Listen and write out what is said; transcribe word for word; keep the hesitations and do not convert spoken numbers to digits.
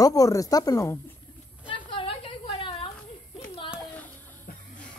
Robo, restápelo. La corocha.